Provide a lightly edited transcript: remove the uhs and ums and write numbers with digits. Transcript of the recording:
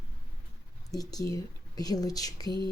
Які гілочки.